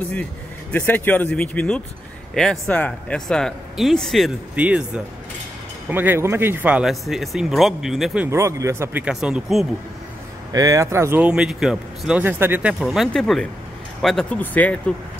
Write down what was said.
17 horas e 20 minutos. Essa incerteza, como é que a gente fala? Esse imbróglio, né? Foi um imbróglio essa aplicação do cubo, atrasou o meio de campo. Senão já estaria até pronto, mas não tem problema. Vai dar tudo certo.